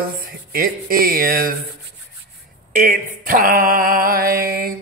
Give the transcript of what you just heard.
It's time.